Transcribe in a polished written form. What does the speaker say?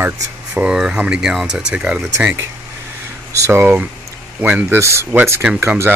Marked for how many gallons I take out of the tank. So when this WetSkim comes